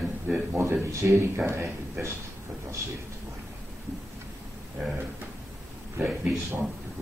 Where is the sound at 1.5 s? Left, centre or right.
Right.